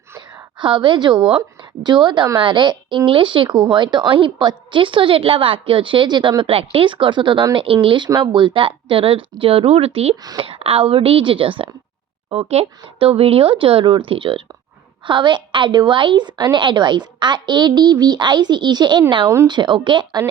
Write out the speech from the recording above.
હવે જુઓ, જો તમારે ઇંગ્લિશ શીખવું હોય તો અહીં 2500 જેટલા વાક્યો છે, જે તમે પ્રેક્ટિસ કરશો તો તમને ઇંગ્લિશમાં બોલતા જરૂરથી આવડી જ જશે. ઓકે, તો વિડીયો જરૂરથી જોજો. હવે એડવાઇસ અને એડવાઇસ, આ ADVICE છે એ નાઉન છે, ઓકે, અને.